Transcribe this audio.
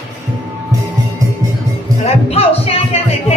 来，炮声响的。